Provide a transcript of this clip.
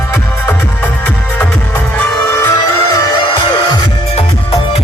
(no speech)